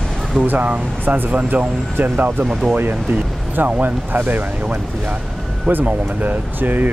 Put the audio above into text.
路上30分钟见到这么多烟蒂，我想问台北人一个问题啊，为什么我们的捷运